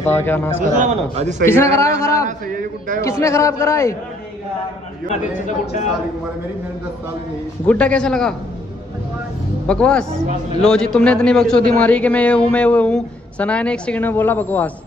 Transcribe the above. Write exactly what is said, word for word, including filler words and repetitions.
क्या नाश करा? किसने कराया खराब? किसने खराब कराए? गुड्डा कैसा लगा? बकवास। लो जी, तुमने इतनी बकचोदी मारी कि मैं ये हूँ मैं वो हूँ, सनाया ने एक सेकंड में बोला बकवास।